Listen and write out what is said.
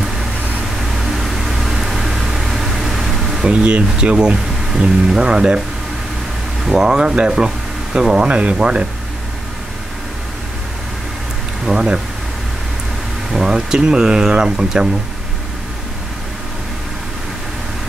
Nguyên zin chưa bung, nhìn rất là đẹp, vỏ rất đẹp luôn, cái vỏ này quá đẹp, vỏ đẹp, vỏ 95% luôn.